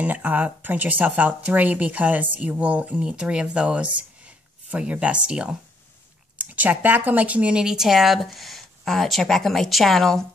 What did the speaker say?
Print yourself out 3 because you will need 3 of those for your best deal. Check back on my community tab. Check back on my channel.